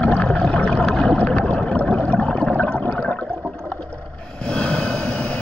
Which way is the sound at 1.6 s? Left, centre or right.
Left.